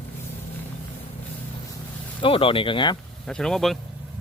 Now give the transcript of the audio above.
โอ้ดอกนี่ก็งามแล้วฉันมาเบิ้ง